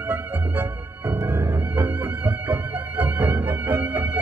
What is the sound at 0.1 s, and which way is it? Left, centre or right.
Music, right.